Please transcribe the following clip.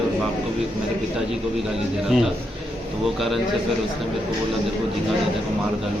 और बाप को भी, मेरे पिताजी को भी गाली दे रहा था। तो वो कारण से फिर उसने मेरे को बोला, तेरे को दिखा दे, तेरे को मार डालूँ।